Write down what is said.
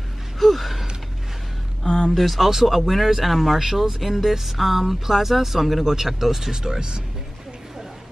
Whew. There's also a Winners and a Marshalls in this plaza, so I'm gonna go check those two stores.